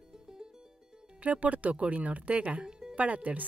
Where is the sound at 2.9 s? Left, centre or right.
Right.